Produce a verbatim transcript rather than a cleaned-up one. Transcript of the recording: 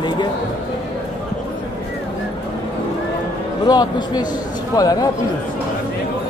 Nega? Bir oltmish besh chiqib qolar, ha, plyus.